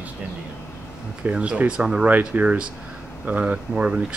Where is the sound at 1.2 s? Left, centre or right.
Right.